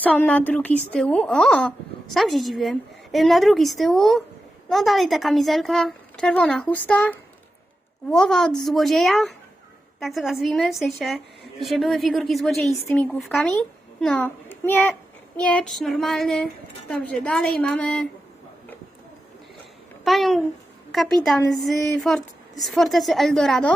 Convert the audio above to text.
Są nadruki z tyłu. O, sam się dziwiłem. Nadruki z tyłu. No dalej ta kamizelka. Czerwona chusta. Głowa od złodzieja. Tak to nazwijmy. W sensie były figurki złodziei z tymi główkami. No, miecz normalny. Dobrze, dalej mamy panią kapitan z fortecy Eldorado.